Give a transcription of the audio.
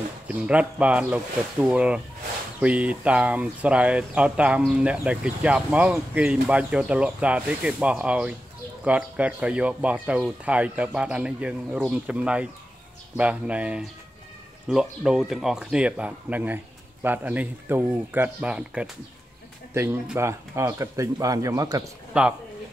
ចង្រិតបានលោកទទួលពីតាមស្រែឲ្យតាមអ្នកដែលគេចាប់មកគេមិនបាច់យកទៅលក់ផ្សារទេគេបោះឲ្យគាត់គាត់ក៏យកបោះទៅថៃទៅបាទអានេះយើងរួមចំណែកបាទណែលក់ដូរទាំងអស់គ្នាបាទហ្នឹងហើយបាទអានេះទូគាត់បាទគាត់ទិញបាទគាត់ទិញបានយកមកគាត់ស្តុក។